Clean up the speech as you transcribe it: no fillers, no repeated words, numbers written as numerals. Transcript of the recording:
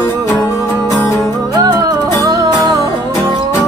(no speech)